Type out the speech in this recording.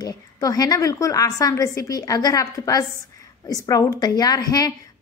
तो है ना बिल्कुल आसान रेसिपी। अगर आपके पास स्प्राउट तैयार हैं।